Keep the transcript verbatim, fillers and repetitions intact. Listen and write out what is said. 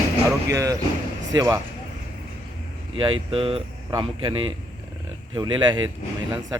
आरोग्य सेवा या इथं प्रामुख्याने अ, ठेवलेल्या आहेत महिलांसाठी.